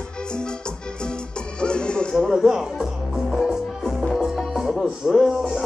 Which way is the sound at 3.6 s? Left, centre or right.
Centre.